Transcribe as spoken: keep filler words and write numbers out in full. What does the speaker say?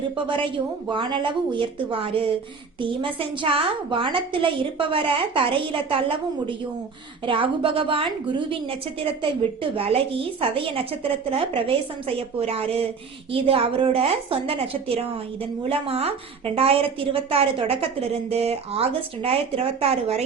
இருப்பவரையும் வானளவு உயர்த்துவாரு. தீமை செஞ்சா வானத்துல இருப்பவரை தரையில தள்ளவும் முடியும். ராகு பகவான் குருவின் நட்சத்திரத்தை விட்டு விலகி சதய நட்சத்திரத்துல பிரவேசம் செய்ய போறாரு. இது அவரோட சொந்த நட்சத்திரம். இதன் மூலமா ரெண்டாயிரத்தி இருபத்தாறு தொடக்கத்திலிருந்து ஆகஸ்ட் ரெண்டாயிரத்தி இருபத்தாறு வரை.